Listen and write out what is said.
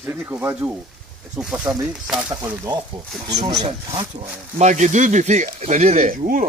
Se dico va giù e su passami, salta quello dopo. Ma sono saltato, eh. Ma che dubbi, figa, Daniele. Giuro.